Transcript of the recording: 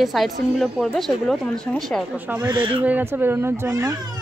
Site সিনগুলো পড়বে সেগুলো তোমাদের সঙ্গে শেয়ার করবো। সবাই রেডি হয়ে গেছে বেরোনোর জন্য।